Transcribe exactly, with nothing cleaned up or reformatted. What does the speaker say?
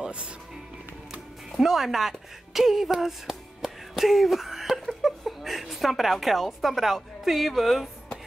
No, I'm not. Divas. Divas. Stump it out, Kel. Stump it out. Divas.